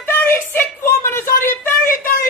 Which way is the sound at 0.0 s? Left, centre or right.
Left.